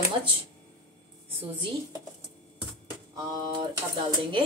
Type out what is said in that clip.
चम्मच सूजी और अब डाल देंगे।